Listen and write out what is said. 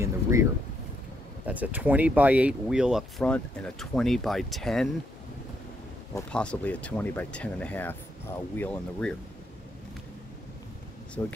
In the rear. That's a 20 by 8 wheel up front and a 20 by 10, or possibly a 20 by 10 and a half wheel in the rear. So.